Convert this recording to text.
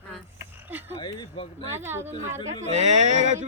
आई फक्त माझा अजून मार्ग ए.